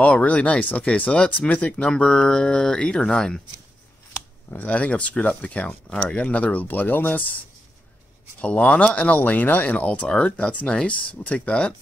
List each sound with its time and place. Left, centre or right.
0.0 s speech: left
1.9 s speech: centre
4.5 s speech: left
8.4 s speech: left